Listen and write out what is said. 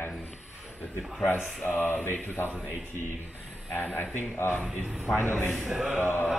And the depressed late 2018, and I think it finally.